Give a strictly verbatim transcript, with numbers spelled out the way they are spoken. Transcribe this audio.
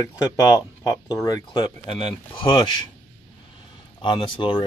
Clip out, pop the little red clip, and then push on this little red.